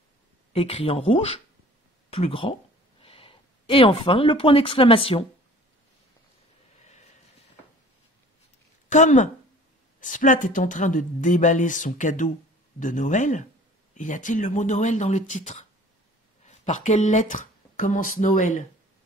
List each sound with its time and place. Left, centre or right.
0.5 s speech: left
8.8 s a woman's voice: left